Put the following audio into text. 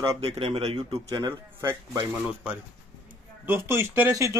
आप देख रहे हैं मेरा YouTube channel fact by Manoj Pareek. दोस्तों, इस तरह से जो